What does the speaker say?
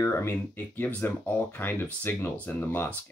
I mean, it gives them all kind of signals in the musk.